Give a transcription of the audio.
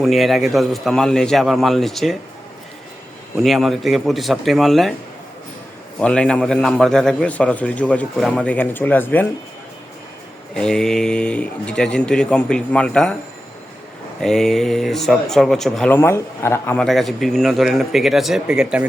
উনি এর আগে 10 বস্তা মাল নিয়েছে, আবার মাল নিচ্ছে। উনি আমাদের থেকে প্রতি সপ্তাহে মাল নেয়। অনলাইনে আমাদের নাম্বার দেওয়া থাকবে, সরাসরি যোগাযোগ করে আমাদের এখানে চলে আসবেন। এই ডিটারজেন্ট তৈরি কমপ্লিট মালটা এই সব সর্বোচ্চ ভালো মাল। আর আমাদের কাছে বিভিন্ন ধরনের প্যাকেট আছে, প্যাকেটটা আমি।